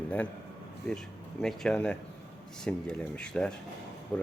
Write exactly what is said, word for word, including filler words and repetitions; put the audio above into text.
Bir mekanı simgelemişler.